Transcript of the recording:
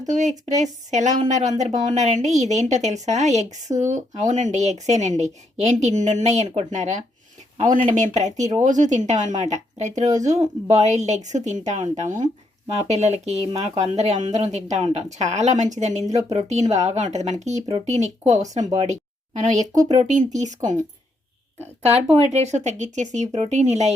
Express ఎలా ఉన్నారు? అందరు బాగున్నారండి? ఇదేంటో తెలుసా? ఎగ్స్. అవునండి, ఎగ్సేనండి. ఏంటి ఇన్ని ఉన్నాయి అనుకుంటున్నారా? అవునండి, మేము ప్రతిరోజు తింటాం అనమాట. ప్రతిరోజు బాయిల్డ్ ఎగ్స్ తింటూ ఉంటాము. మా పిల్లలకి, మాకు అందరం తింటూ ఉంటాం. చాలా మంచిదండి. ఇందులో ప్రోటీన్ బాగా ఉంటుంది. మనకి ఈ ప్రోటీన్ ఎక్కువ అవసరం బాడీ. మనం ఎక్కువ ప్రోటీన్ తీసుకోము. కార్బోహైడ్రేట్స్ తగ్గించేసి ప్రోటీన్ ఇలా.